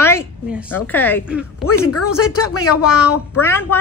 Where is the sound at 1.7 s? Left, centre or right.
Left.